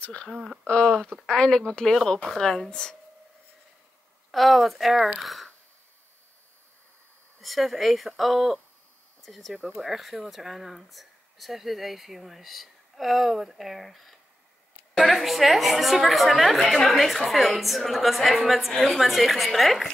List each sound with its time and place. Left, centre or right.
0.0 s speech: left
4.3 s speech: centre
7.4 s speech: centre